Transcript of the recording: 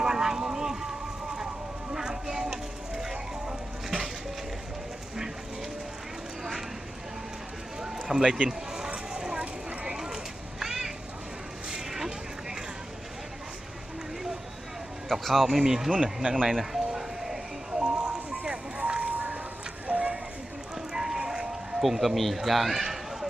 วันหนังบ่มี ทำอะไรกิน กับข้าวไม่มีนู่นน่ะข้างในน่ะ กุ้งก็มีย่าง